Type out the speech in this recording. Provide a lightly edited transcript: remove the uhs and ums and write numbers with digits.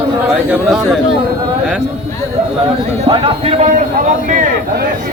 ভাই কেমন আছেন? হ্যাঁ। নাসির ভাইয়ের সালাম নিন।